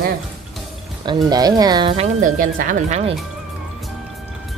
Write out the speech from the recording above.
Mình để thắng chấm đường cho anh xã mình thắng đi.